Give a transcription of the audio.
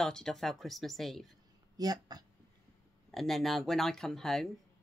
Started off our Christmas Eve. Yep. And then when I come home,